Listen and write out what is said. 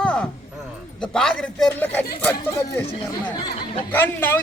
இந்த பாக்குற தெருல கட்டி கட்டி கட்டி வச்சுக்கிறேன். கண்.